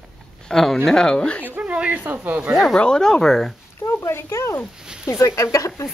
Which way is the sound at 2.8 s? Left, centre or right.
Centre.